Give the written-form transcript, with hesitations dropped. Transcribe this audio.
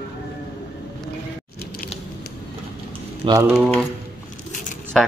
Lalu saya